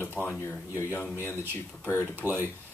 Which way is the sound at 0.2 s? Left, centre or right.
Centre.